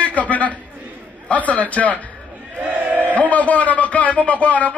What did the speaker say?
Kapena asala chani? Mumakwana makai, mumakwana.